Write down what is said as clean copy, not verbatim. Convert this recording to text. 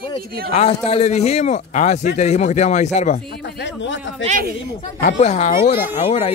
Hasta le dijimos. Ah, sí, te dijimos que te íbamos a avisar, va. Sí, me dijo. No, hasta fecha le dimos. Ah, pues ahora.